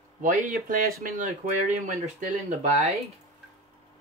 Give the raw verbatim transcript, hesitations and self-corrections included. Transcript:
Why you place them in the aquarium when they're still in the bag?